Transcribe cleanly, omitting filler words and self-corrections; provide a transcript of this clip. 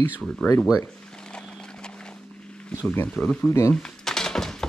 Word right away. So again, throw the food in.